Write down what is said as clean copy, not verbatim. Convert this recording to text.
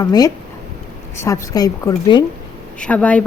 সমেত সাবস্ক্রাইব করবেন সবাই।